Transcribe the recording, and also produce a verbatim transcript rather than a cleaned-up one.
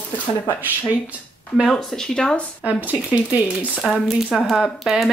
The kind of like shaped melts that she does, um, particularly these. Um, these are her bear